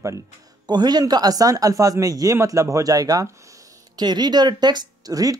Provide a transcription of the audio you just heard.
Cohesion का आसान अल्फाज में ये मतलब हो जाएगा कि reader text read.